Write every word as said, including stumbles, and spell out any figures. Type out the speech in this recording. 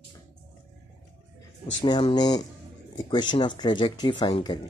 उसमें हमने equation of trajectory find कर।